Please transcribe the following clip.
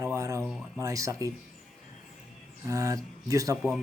Araw-araw at maraming sakit. At Diyos na po ang